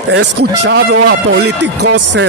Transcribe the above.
He escuchado a políticos.